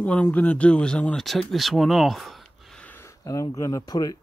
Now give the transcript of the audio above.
What I'm going to do is I'm going to take this one off and I'm going to put it